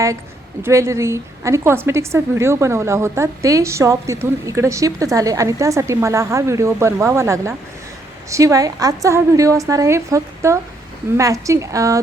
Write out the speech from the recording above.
Bag, jewellery आणि कॉस्मेटिक्सचा video बनवला होता. ते शॉप तिथून इकडं शिफ्ट झाले आणि त्यासाठी मला हा व्हिडिओ बनवावा लागला. शिवाय आजचा हा व्हिडिओ असणार आहे फक्त मॅचिंग.